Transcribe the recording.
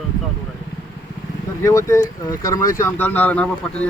चालू राहील. तर हे होते करमाळ्याचे आमदार नारायणआबा पाटील.